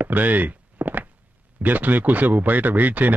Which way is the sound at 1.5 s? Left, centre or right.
Right.